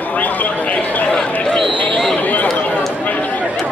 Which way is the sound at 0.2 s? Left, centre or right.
Left.